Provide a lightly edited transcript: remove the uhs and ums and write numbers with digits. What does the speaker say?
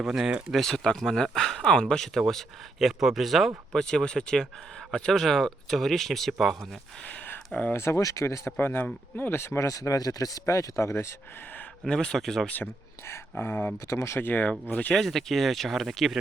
Вони десь отак в мене. А, вон, бачите, ось я їх пообрізав по цій висоті, а це вже цьогорічні всі пагони. Завишки десь, напевно, ну, десь може сантиметрів 35, отак десь. Невисокі зовсім. Тому що є величезні такі чагарники.